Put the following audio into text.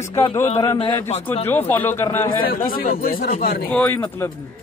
इसका दो धर्म है, जिसको जो फॉलो करना है, किसी को कोई सरोकार नहीं, कोई मतलब नहीं।